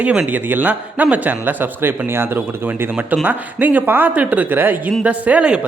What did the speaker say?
செய்ய வேண்டியது எல்லாம் நம்ம சேனலை சப்ஸ்கிரைப் பண்ணி ஆதரவு கொடுக்க வேண்டியது மட்டும்தான். நீங்கள் பார்த்துட்டு இருக்கிற இந்த சேலையை